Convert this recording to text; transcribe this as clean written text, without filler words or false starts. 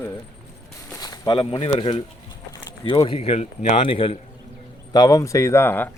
பல முனிவர்கள், யோகிகள், ஞானிகள் தவம் செய்தால்.